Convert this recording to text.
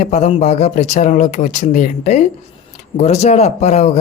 పదం బాగా ప్రచారంలోకి వచ్చింది అంటే గురజాడ అప్పారావు.